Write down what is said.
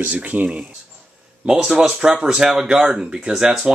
Zucchini. Most of us preppers have a garden because that's one.